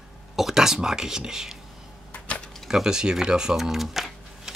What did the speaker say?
Auch das mag ich nicht. Gab es hier wieder vom